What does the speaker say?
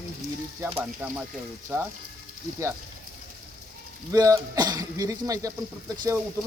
विहिरीच्या बांधकामाच्या वेळचा इतिहास. विहिरीची माहिती आपण प्रत्यक्ष उतरून.